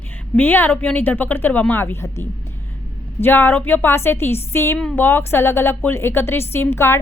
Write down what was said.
બે આરોપીઓની ધરપકડ કરવામાં આવી હતી, જ્યાં આરોપીઓ પાસેથી સિમ બોક્સ, અલગ અલગ કુલ 31 સિમ કાર્ડ.